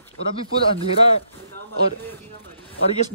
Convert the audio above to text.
और अभी फुल अंधेरा है और ये।